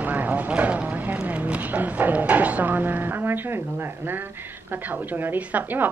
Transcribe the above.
埋我嗰個 ham and cheese 嘅 croissant 啦，啱啱沖完個涼啦，個頭仲有啲濕，因為我。